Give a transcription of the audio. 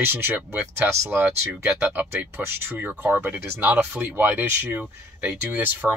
Relationship with Tesla to get that update pushed to your car, but it is not a fleet-wide issue. They do this firmware.